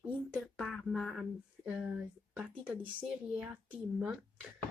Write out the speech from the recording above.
Inter-Parma, partita di Serie A TIM.